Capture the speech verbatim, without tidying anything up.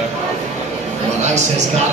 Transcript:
Ice has got.